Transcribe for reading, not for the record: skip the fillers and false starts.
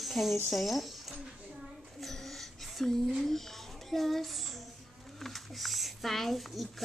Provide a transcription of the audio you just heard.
Can you say it? 3 plus 5 equals.